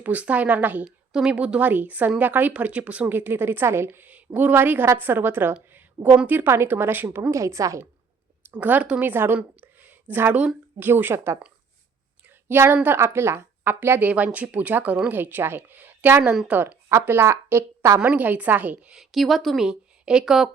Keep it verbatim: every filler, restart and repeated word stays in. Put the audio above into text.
पुसता येणार नाही. तुम्ही बुधवारी संध्याकाळी फरशी पुसून घेतली तरी चालेल. गुरुवारी घरात सर्वत्र गोमतीर पाणी तुम्हाला शिंपडून घ्यायचं आहे. घर तुम्ही झाडून झाडून घेऊ शकतात. यानंतर आपल्याला आपल्या देवांची पूजा करून घ्यायची आहे. त्यानंतर आपल्याला एक तामण घ्यायचं आहे किंवा तुम्ही एक.